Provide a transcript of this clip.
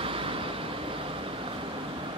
(no speech)